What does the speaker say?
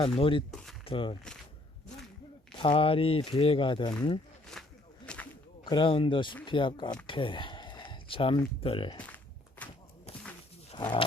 놀이터, 파리 베가든, 그라운드 스피아 카페, 잠들.